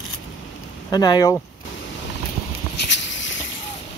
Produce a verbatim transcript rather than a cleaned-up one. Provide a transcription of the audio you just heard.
A nail.